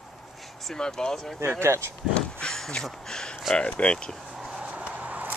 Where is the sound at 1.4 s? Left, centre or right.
Right.